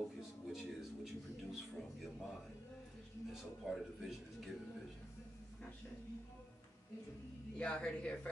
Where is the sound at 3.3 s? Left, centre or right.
Centre.